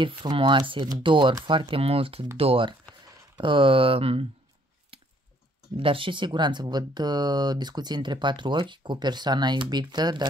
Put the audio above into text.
Frumoase, dor, foarte mult dor. Dar și siguranță, văd discuții între patru ochi cu persoana iubită, dar